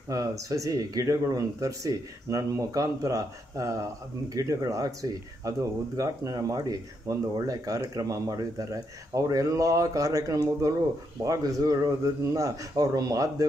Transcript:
ಸಸಿ ಗಿಡಗಳನ್ನು ತರಿಸಿ ನನ್ನ ಮುಖಾಂತರ ಗಿಡಗಳು ಹಾಕಿಸಿ ಅದು ಉದ್ಘಾಟನೆ ಮಾಡಿ ಒಂದು ಒಳ್ಳೆಯ ಕಾರ್ಯಕ್ರಮ ಮಾಡಿದ್ದಾರೆ. ಅವರು ಎಲ್ಲ ಕಾರ್ಯಕ್ರಮದಲ್ಲೂ ಭಾಗವಹಿಸಿರೋದನ್ನು ಅವರು ಮಾಧ್ಯಮ.